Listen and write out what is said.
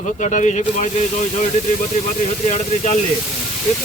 17, 18, 20, 21, 22, 23, 24, 26, 30, 32, 35, 36, 38, 40.